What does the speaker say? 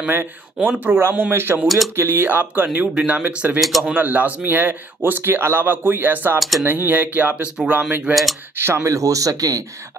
है, उन प्रोग्रामों में शमूलियत के लिए आपका न्यू डायनामिक सर्वे का होना लाजमी है। उसके अलावा कोई ऐसा ऑप्शन नहीं है कि आप इस प्रोग्राम में जो है शामिल हो सकें।